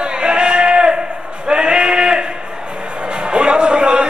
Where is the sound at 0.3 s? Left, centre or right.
Right.